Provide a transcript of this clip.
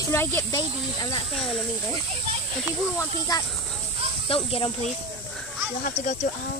When I get babies, I'm not selling them either. The people who want peacocks, don't get them, please. You'll have to go through all.